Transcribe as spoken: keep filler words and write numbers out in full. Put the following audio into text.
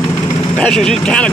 Actually, she's kind of.